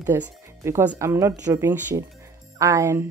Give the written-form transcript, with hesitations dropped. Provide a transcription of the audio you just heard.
This because I'm not dropping shit. And.